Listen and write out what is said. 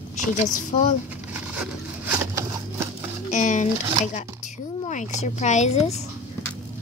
She just fall. And I got two more egg surprises.